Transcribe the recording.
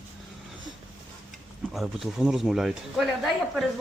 А ви по телефону розмовляєте? Коля, дай я перезвоню.